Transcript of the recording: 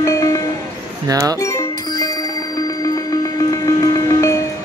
No.